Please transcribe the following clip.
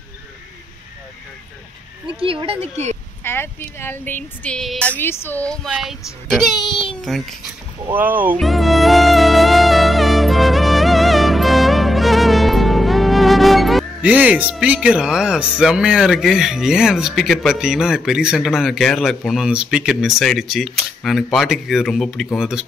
Nikki, ഇവിടെ Nikki. Happy Valentine's Day. Love you so much. Thank you. Wow. ஏய் ஸ்பீக்கரா செம்மையாக இருக்கு. ஏன் அந்த ஸ்பீக்கர் பார்த்தீங்கன்னா, இப்போ ரீசெண்டாக நாங்கள் கேரளாவுக்கு போனோம், அந்த ஸ்பீக்கர் மிஸ் ஆகிடுச்சு. நான் எனக்கு பாட்டு கேட்கறது ரொம்ப பிடிக்கும். அது.